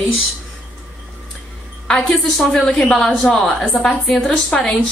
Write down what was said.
Aqui vocês estão vendo aqui a embalagem, ó, essa partezinha transparente.